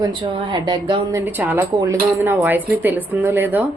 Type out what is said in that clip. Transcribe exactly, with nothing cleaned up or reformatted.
కొంచెం హెడేక్గా ఉందండి, చాలా కోల్డ్గా ఉంది. నా వాయిస్ మీకు తెలుస్తుందో లేదో.